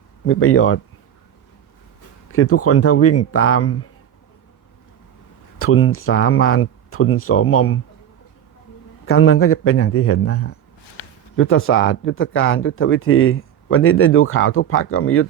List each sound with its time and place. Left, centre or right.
0.3 s speech: left
2.3 s speech: left
5.5 s speech: left
9.0 s speech: left